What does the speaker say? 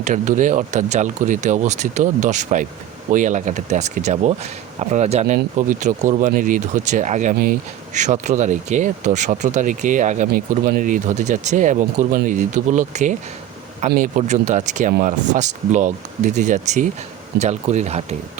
দূরে, অর্থাৎ জালকুড়িতে অবস্থিত 10 পাইপ, ওই এলাকাটাতে আজকে যাব। আপনারা জানেন পবিত্র কোরবানির ঈদ হচ্ছে আগামী 17 তারিখে। তো 17 তারিখে আগামী কোরবানির ঈদ হতে যাচ্ছে এবং কোরবানির ঈদ উপলক্ষে আমি এ পর্যন্ত আজকে আমার ফার্স্ট ব্লগ দিতে যাচ্ছি জালকুড়ির হাটে।